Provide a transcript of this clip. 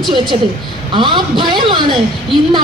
വെച്ചത്. ആ ഭയമാണ് ഇന്ന്.